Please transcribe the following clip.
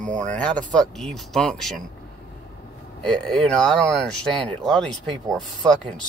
Morning? How the fuck do you function? You know, I don't understand it. A lot of these people are fucking